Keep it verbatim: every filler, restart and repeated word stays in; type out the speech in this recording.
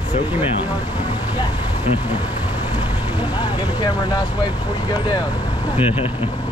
Soaky Mountain. Yeah. Give the camera a nice wave before you go down.